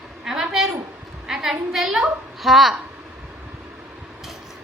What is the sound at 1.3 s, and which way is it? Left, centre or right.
A woman's voice, centre.